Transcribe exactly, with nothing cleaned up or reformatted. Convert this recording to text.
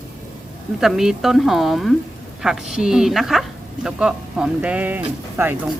มันจะมีต้นหอมผักชีนะคะ แล้วก็หอมแดงใส่ลง